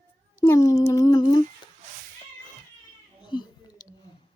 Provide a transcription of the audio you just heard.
Nyam nyam nyam nyam nyam.